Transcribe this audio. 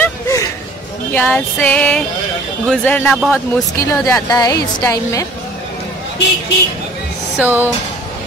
यहाँ से गुजरना बहुत मुश्किल हो जाता है इस टाइम में। सो।